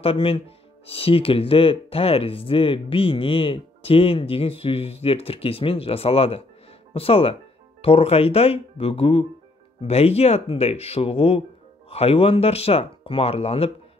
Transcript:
Секілді, тәрізді, бейне, тең деген сөздер тіркесімен жасалады. Мысалы, торғайдай бүгу, бәйге атындай шұлғу, хайуандарша құмарланып.